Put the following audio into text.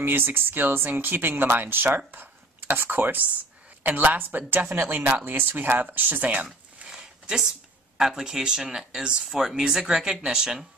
Music skills and keeping the mind sharp, of course. And last but definitely not least, we have Shazam. This application is for music recognition.